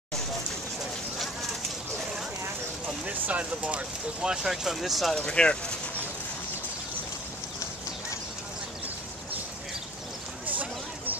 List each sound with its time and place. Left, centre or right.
3.1 s speech: right
4.2 s speech: centre
5.1 s speech: centre
10.4 s a sound: right